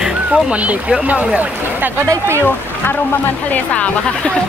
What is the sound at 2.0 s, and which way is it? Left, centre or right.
Speech, right.